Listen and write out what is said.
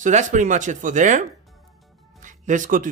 So that's pretty much it for there. Let's go to